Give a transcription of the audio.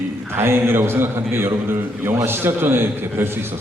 다행이라고 생각하는 게 여러분들 영화 시작 전에 이렇게 뵐 수 있어서.